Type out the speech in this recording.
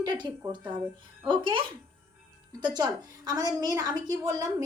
ঠিক করতে হবে। ওকে, তো চল আমাদের মেন, আমি কি বললাম?